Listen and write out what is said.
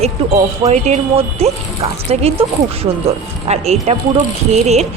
একটু অফ হোয়াইটের মধ্যে, কাজটা কিন্তু খুব সুন্দর। আর এটা পুরো ঘেরের।